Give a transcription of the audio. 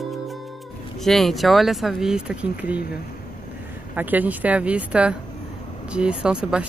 Gente, olha essa vista que incrível. Aqui a gente tem a vista de São Sebastião.